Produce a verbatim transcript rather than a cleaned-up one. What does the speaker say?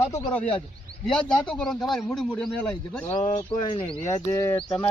જાતું કરો વ્યાજ, વ્યાજ જાતું કરો ને તમારી મૂડી મૂડી અમે લાવી છે બસ. તો કોઈ નહીં, વ્યાજ તમારે.